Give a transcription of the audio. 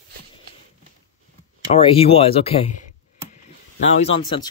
Alright, he was, okay. Now he's on sensor.